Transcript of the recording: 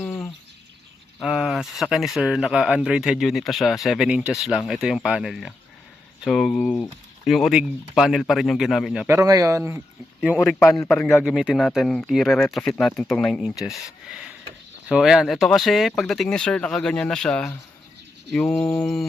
Sasakyan ni sir, naka Android head unit na siya, 7 inches lang. Ito yung panel niya. So, yung orig panel pa rin yung ginamit niya. Pero ngayon, yung orig panel pa rin gagamitin natin, i-retrofit natin tong 9 inches. So, ayan. Ito kasi, pagdating ni sir, nakaganyan na siya. Yung